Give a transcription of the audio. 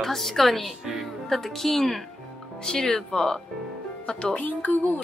確かに。だって金、シルバー、あとピンクゴール。